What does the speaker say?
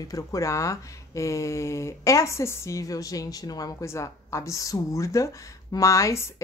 Procurar. É acessível, gente, não é uma coisa absurda, mas